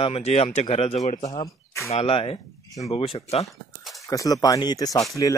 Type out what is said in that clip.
म्हणजे आमच्या घराजवळचा हा नाला आहे, तुम्ही बघू शकता कसलं पाणी इथे साचलेलं.